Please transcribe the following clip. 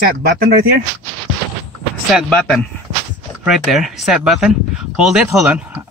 Set button right here. Set button right there. Set button. Hold it. Hold on.